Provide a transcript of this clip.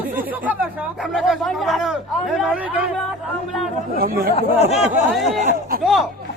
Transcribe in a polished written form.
શું ખબર છે? તમને કશું ખબર ન? મેં મારી કઈ? જો.